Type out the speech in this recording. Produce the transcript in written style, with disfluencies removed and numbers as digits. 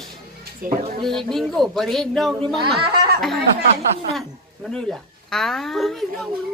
Si Minggo, parihig daw ni Mama. Manila. Ah. Parihig daw ni.